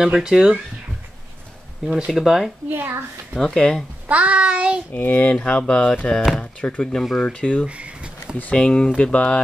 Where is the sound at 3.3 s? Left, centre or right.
Centre.